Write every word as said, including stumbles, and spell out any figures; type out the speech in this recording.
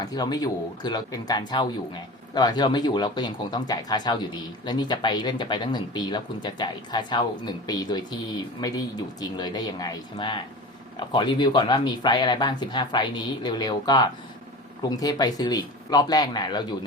ที่เราไม่อยู่คือเราเป็นการเช่าอยู่ไง ระหว่างที่เราไม่อยู่เราก็ยังคงต้องจ่ายค่าเช่าอยู่ดี และนี่จะไปเล่นจะไปตั้งหนึ่งปี แล้วคุณจะจ่ายค่าเช่าหนึ่งปีโดยที่ไม่ได้อยู่จริงเลยได้ยังไงใช่ไหม ขอรีวิวก่อนว่ามี flight อะไรบ้าง สิบห้า flight นี้เร็วๆก็ กรุงเทพไปซูริกรอบแรกน่ะเราอยู่